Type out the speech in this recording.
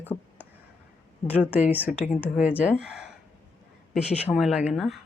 খুব দ্রুত এই বিস্কুটটা কিন্তু হয়ে যায়, বেশি সময় লাগে না।